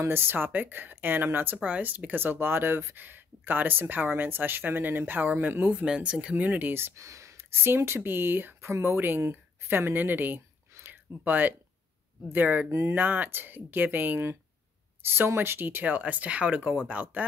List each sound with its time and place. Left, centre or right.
0.0 s speech: right
1.6 s speech: right
5.9 s speech: centre; by 6.9 s right
7.0 s speech: right
8.6 s speech: right
10.8 s a sound: right
12.3 s speech: right